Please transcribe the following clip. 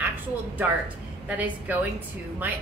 Actual dart that is going to my